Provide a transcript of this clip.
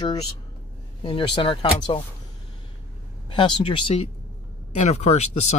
In your center console, passenger seat, and of course the sun.